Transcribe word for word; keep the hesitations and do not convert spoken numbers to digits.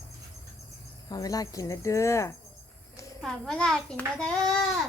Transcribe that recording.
พอเวลากินแล้วเด้อ ขอเวลากินแล้วเด้อ